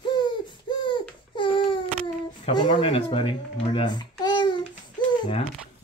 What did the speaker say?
A couple more minutes, buddy. We're done. Yeah?